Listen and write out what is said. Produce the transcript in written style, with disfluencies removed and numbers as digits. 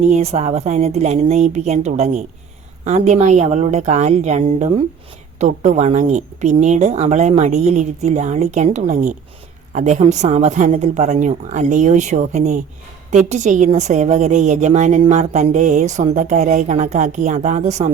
സാവധാനത്തിൽ അനുനയിപ്പിക്കാൻ തുടങ്ങി. ആദ്യമായി അവളുടെ കാൽ രണ്ടും തൊട്ടു വണങ്ങി. പിന്നീട് അവളെ മടിയിലിരുത്തി ലാളിക്കാൻ തുടങ്ങി. അദ്ദേഹം സാവധാനത്തിൽ പറഞ്ഞു, അല്ലയോ ശോഭനെ, തെറ്റ് ചെയ്യുന്ന സേവകരെ യജമാനന്മാർ തന്റെ സ്വന്തക്കാരായി കണക്കാക്കി അതാത്